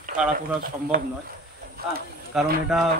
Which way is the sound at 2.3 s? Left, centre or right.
Centre.